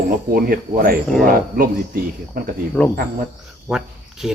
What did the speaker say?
เนาะปูนเฮ็ดบ่ได้เพราะว่าลมสิตีมันก็สิ ล่ม พังหมด วัดเข